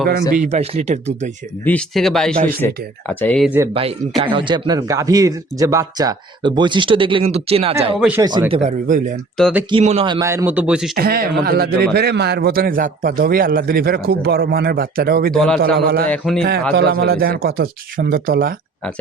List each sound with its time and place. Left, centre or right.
0.1 s speech: right
1.6 s speech: centre
4.2 s speech: centre
7.9 s speech: centre
8.2 s speech: centre; by 9.1 s right
9.4 s speech: centre
9.6 s a man's voice: right; by 10.9 s centre
10.9 s a man's voice: right
15.3 s speech: centre
15.6 s a man's voice: right
16.0 s speech: centre
16.7 s a man's voice: right